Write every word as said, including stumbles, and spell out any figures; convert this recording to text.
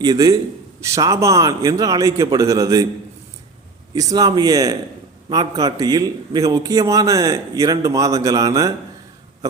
இது ஷாபான் என்று அழைக்கப்படுகிறது. இஸ்லாமிய நாட்காட்டியில் மிக முக்கியமான இரண்டு மாதங்களான.